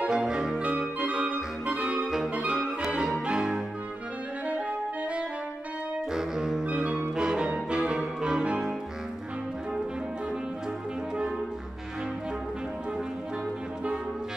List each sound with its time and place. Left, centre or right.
0.1 s music: centre
0.6 s clarinet: right
2.3 s music: right
2.8 s music: centre
6.1 s saxophone: centre
6.6 s music: right